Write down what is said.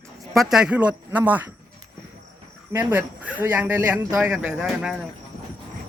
ปัจจัยคือรถน้ำบ่ แม่นเบิดตัวอย่างได้เรียนต่อยกันไปต่อยกันมา